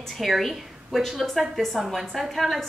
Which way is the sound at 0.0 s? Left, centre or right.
Centre.